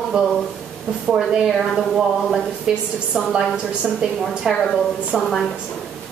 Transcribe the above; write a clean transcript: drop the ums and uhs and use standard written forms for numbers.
Before there on the wall like a fist of sunlight or something more terrible than sunlight.